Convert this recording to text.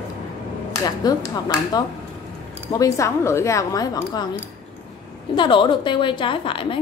Gạt cước hoạt động tốt. Một pin sóng lưỡi gà của máy vẫn còn nha. Chúng ta đổ được tay quay trái phải máy.